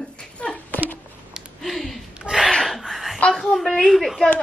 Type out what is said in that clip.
I can't believe it, girls.